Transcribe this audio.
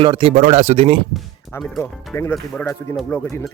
બેંગ્લોરથી બરોડા સુધીની. આ મિત્રો, બેંગ્લોરથી બરોડા સુધીનો બ્લોગ હજી નથી.